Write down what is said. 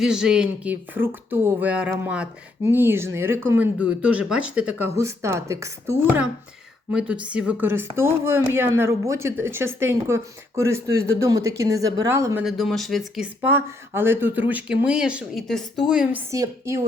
Свіженький, фруктовий аромат, ніжний, рекомендую. Тоже, бачите, така густа текстура. Ми тут всі використовуємо. Я на роботі частенько користуюсь, додому такі не забирала. У мене вдома шведський спа, але тут ручки миєш і тестуємо всі. І